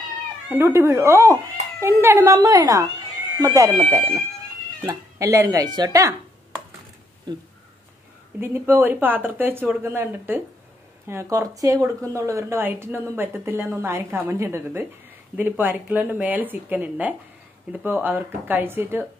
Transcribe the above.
എന്റെ കുട്ടി വീഴും. ഓ എന്താണ് മമ്മ വേണോ? മത്താരം മത്താരം. എന്നാ എല്ലാവരും കഴിച്ചോട്ടാ. ഇതിനിപ്പോൾ ഒരു പാത്രത്തെ വെച്ച് കൊടുക്കുന്ന കണ്ടിട്ട് കുറച്ചേ കൊടുക്കുന്നുള്ളവരുടെ വയറ്റിനൊന്നും പറ്റത്തില്ല എന്നൊന്നും ആരും കമൻറ്റ് ഇടരുത്. ഇതിലിപ്പോൾ 1/2 കിലോന്റെ മേലെ ചിക്കൻ ഉണ്ട്. ഇതിപ്പോൾ അവർക്ക് കഴിച്ചിട്ട്